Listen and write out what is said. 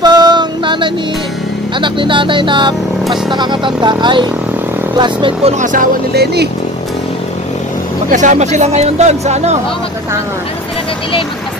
Pong nanay ni anak ni nanay na mas nakakatanda ay classmate po ng asawa ni Lenny. Magkasama sila ngayon doon sa ano? Oo, magkasama. Ano sila na delay?